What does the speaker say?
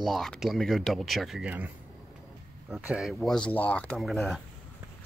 Locked. Let me go double check again. Okay, it was locked. I'm gonna